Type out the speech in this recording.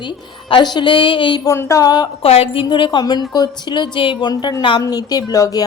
আসলে এই বোনটা কয়েকদিন ধরে কমেন্ট করছিল যে এই বোনটার নাম নিতে ব্লগে।